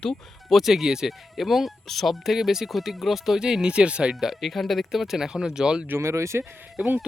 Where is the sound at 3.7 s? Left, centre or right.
Right.